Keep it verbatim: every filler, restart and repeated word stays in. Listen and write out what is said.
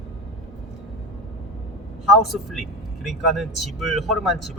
House flip, 그러니까는 집을 허름한 집을.